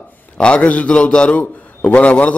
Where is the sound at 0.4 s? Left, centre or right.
Left.